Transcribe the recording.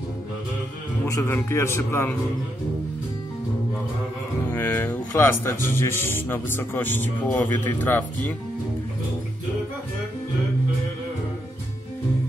Muszę ten pierwszy plan uchlastać gdzieś na wysokości połowie tej trawki.